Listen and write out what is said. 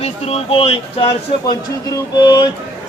20 रुपये, 425 रुपये.